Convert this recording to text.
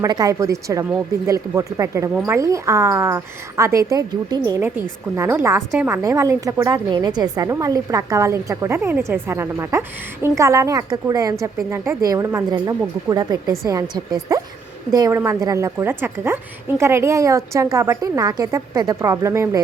గుమ్మడికాయ పొదిచ్చడము, బిందెలకి బొట్లు పెట్టడము, మళ్ళీ అదైతే డ్యూటీ నేనే తీసుకున్నాను. లాస్ట్ టైం అన్నయ్య వాళ్ళ ఇంట్లో కూడా అది నేనే చేశాను. మళ్ళీ ఇప్పుడు అక్క వాళ్ళ ఇంట్లో కూడా నేనే చేశాను అనమాట. ఇంకా అలానే అక్క కూడా ఏం చెప్పిందంటే దేవుడి మందిరంలో ముగ్గు కూడా పెట్టేసేయ్ అని చెప్పేస్తే దేవుడి మందిరంలో కూడా చక్కగా ఇంకా రెడీ అయ్యి వచ్చాం కాబట్టి నాకైతే పెద్ద ప్రాబ్లం ఏం లేదు.